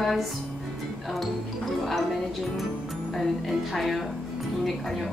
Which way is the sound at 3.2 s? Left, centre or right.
Centre.